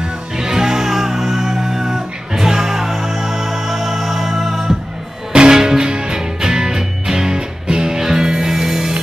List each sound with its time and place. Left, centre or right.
0.4 s music: centre
5.3 s music: right